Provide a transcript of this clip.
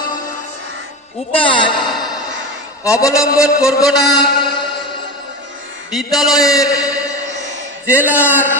উপায় অবলম্বন করব না। বিদ্যালয়ের, জেলার।